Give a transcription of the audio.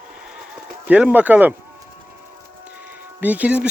Gelin bakalım. Bir ikiniz mi?